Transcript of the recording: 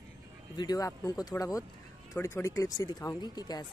Video आप लोगों को थोड़ा बहुत थोड़ी थोड़ी क्लिप्स ही दिखाऊंगी कि कैसे।